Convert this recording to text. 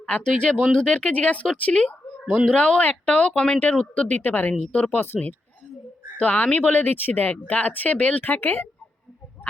আর তুই যে বন্ধুদেরকে জিজ্ঞাসা করছিলি, বন্ধুরাও একটাও কমেন্টের উত্তর দিতে পারেনি তোর প্রশ্নের। তো আমি বলে দিচ্ছি, দেখ, গাছে বেল থাকে।